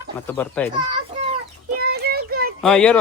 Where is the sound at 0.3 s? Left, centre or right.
Centre.